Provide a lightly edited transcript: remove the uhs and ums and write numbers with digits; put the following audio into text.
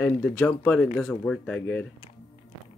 And the jump button doesn't work that good.